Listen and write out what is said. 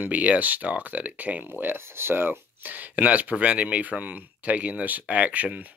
MBS stock that it came with. So, and that's preventing me from taking this action.